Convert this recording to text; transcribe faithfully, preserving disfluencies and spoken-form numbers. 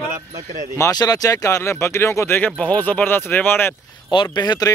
माशाल्लाह चेक कर लें बकरियों को, देखें बहुत ज़बरदस्त रेवाड़ है और बेहतरीन।